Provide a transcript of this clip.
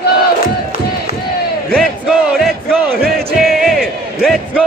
Let's go, let's go 藤井、 Let's go。